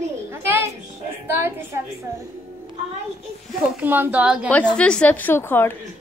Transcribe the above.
Okay, let's start this episode. Pokemon Dog and What's this episode called?